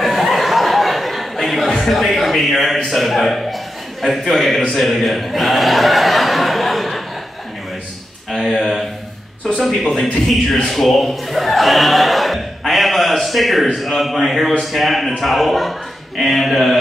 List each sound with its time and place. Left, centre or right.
0.0 s chuckle: centre
1.9 s a sound: centre
2.9 s a man's voice: centre
8.3 s a sound: centre
9.7 s speech: centre
10.7 s a man's voice: centre